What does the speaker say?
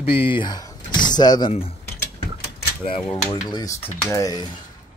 Be 7 that I will release today.